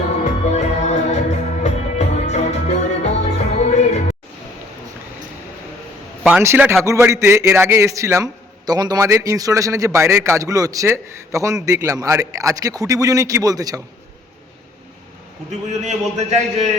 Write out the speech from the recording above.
পানশিলা ঠাকুরবাড়িতে এর আগে এসছিলাম, তখন তোমাদের ইনস্টলেশনের যে বাইরের কাজগুলো হচ্ছে তখন দেখলাম। আর আজকে খুঁটি পুজো নিয়ে কী বলতে চাও? খুঁটি পুজো নিয়ে বলতে চাই যে